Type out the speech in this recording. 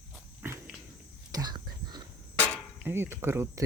Так, відкрутили.